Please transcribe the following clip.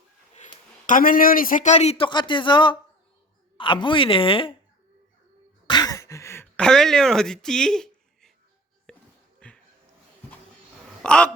카멜레온이 색깔이 똑같아서 안 보이네. 카멜레온 어딨지? 아!